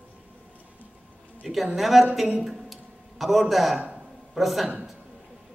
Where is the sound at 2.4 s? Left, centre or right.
Centre.